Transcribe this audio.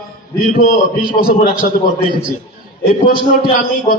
দীর্ঘ 20 বছর পর একসাথে পর দেখেছি। এই প্রশ্নটি আমি গত